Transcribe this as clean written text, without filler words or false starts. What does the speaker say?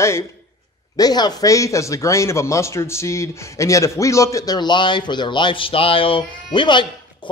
They have faith as the grain of a mustard seed, and yet if we looked at their life or their lifestyle, we might